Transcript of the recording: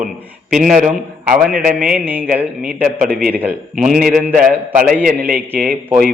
பின்னரும் அவனிடமே நீங்கள் மீட்டப்படுவீர்கள். முன்னிருந்த பழைய நிலைக்கே போய்.